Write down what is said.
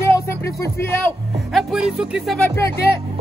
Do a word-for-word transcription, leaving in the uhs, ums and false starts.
Eu sempre fui fiel. É por isso que você vai perder.